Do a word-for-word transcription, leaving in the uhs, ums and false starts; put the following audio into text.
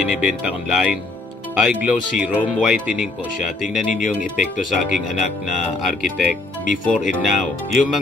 Binibenta online. Eye Glow Serum, whitening po siya. Tingnan ninyo yung epekto sa aking anak na architect before and now. Yung mga